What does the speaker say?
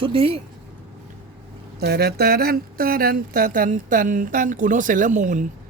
ชุดนี้ แต่แต่ตันตันตันตันตันตันกูโนเซเลอร์มูน